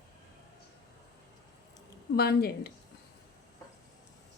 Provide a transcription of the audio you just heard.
బంద్ చేయండి.